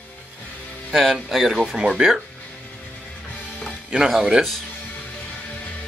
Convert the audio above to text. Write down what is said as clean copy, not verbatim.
And I gotta go for more beer. You know how it is.